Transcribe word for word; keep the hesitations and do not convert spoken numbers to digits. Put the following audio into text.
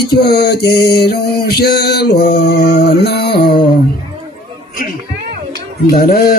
Chúa chế rong xe lùa nó. Đã.